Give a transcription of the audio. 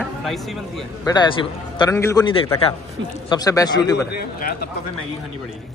Rice ही बनती है बेटा ऐसी। तरन गिल को नहीं देखता क्या? सबसे बेस्ट यूट्यूबर है। तब तो फिर मैगी खानी पड़ेगी।